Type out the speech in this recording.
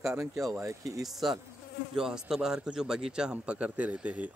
कारण क्या हुआ है कि इस साल जो हस्तबहार का जो बगीचा हम पकड़ते रहते हैं।